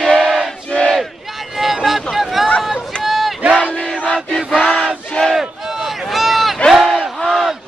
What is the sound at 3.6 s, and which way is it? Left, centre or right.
Battle cry, left.